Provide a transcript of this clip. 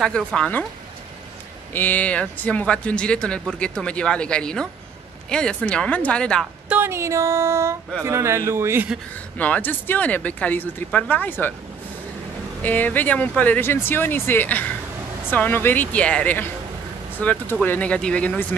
Sacrofano e ci siamo fatti un giretto nel borghetto medievale carino e adesso andiamo a mangiare da Tonino, Bella, che non è lui. Nuova gestione, beccati su TripAdvisor, e vediamo un po' le recensioni se sono veritiere, soprattutto quelle negative che noi